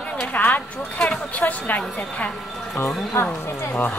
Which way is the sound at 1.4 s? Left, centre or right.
Left.